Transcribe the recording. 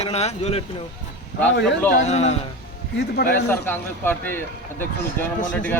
రాష్ట్రంలో వైఎస్ఆర్ కాంగ్రెస్ పార్టీ అధ్యక్షులు జగన్మోహన్ రెడ్డి గారి.